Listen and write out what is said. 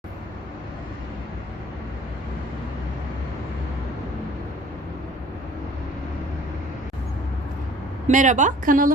Merhaba, kanalıma